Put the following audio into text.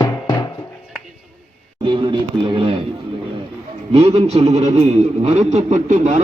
தேவனுடைய பிள்ளைகளே, வேதம் சொல்லுகிறது, வருத்தப்பட்டு.